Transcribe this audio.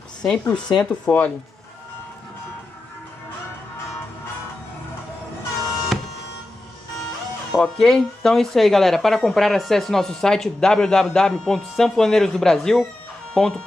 100% fole. Ok? Então é isso aí, galera. Para comprar, acesse nosso site www.sanfoneirosdobrasil.com.br.